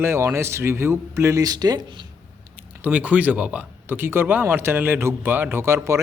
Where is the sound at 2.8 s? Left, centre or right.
Centre.